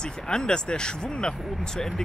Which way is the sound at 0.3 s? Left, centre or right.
Left.